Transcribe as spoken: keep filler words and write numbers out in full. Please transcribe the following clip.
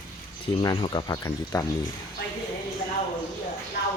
ทีมงานเฮาก็พักกันอยู่ตามนี้ ไปที่ไหนนี่ก็เล่าเหี้ยเล่า